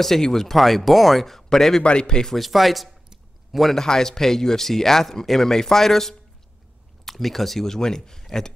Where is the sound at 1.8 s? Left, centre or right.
Left.